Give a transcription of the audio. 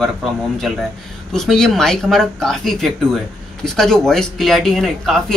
Work from home चल रहा है, तो उसमें ये माइक हमारा काफ़ी इफेक्टिव है। इसका जो वॉइस क्लियरिटी है ना, काफ़ी।